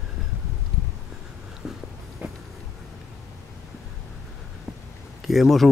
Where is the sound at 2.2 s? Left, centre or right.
Right.